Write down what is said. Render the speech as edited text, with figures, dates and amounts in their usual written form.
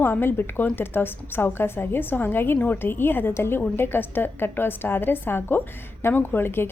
ಆಮೇಲೆ ಬಿಟ್ಕೊತಿರ್ತಾವೆ ಸಾವಕಾಸಾಗಿ. ಸೊ ಹಾಗಾಗಿ ನೋಡಿರಿ, ಈ ಹದದಲ್ಲಿ ಉಂಡೆ ಕಟ್ಟುವಷ್ಟಾದರೆ ಸಾಕು ನಮಗೆ ಹೋಳಿಗೆಗೆ.